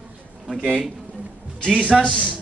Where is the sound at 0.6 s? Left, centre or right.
Right.